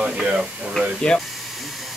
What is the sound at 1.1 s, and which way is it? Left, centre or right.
Speech, left.